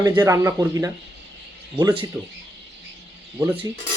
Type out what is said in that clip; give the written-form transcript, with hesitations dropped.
মেজে রান্না করবি না, বলেছি তো, বলেছি।